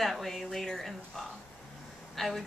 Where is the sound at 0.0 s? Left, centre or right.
Centre.